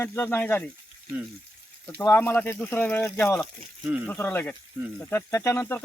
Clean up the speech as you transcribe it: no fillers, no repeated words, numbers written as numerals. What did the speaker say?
जर नाही झाली तर तो आम्हाला ते दुसऱ्या वेळेस घ्यावं लागते, दुसरं लगेच. तर त्याच्यानंतर.